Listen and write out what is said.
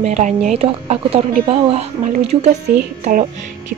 Kameranya itu aku taruh di bawah. Malu juga sih kalau.